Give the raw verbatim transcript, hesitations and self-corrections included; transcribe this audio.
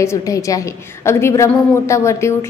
उठायचे आहे. अगदी ब्रह्ममुहूर्तावरती उठले.